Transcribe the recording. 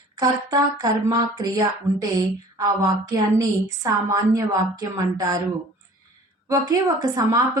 కర్త, కర్మ, క్రియ ఉంటే ఆ వాక్యాన్ని సామాన్య వాక్యం అంటారు. ఒకే ఒక సమాపక.